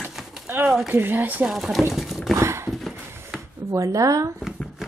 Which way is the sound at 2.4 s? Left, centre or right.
Right.